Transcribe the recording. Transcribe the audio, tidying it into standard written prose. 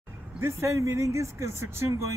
This sign meaning is construction going.